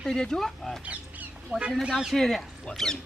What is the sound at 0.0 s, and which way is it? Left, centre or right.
Speech, centre.